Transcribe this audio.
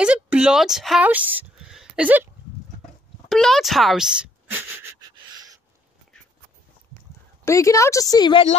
Is it Blood House? Is it Blood House? But you can now just see red.